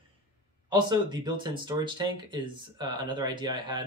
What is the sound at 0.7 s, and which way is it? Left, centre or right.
Speech, centre.